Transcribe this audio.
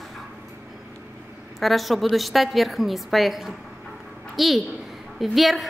Хорошо, буду считать вверх-вниз. Поехали. И вверх.